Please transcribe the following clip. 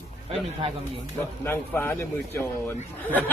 เอ้ยหนึ่งชายสองหญิง นางฟ้าในมือโจร